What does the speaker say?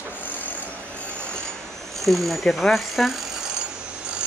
Tiene una terraza.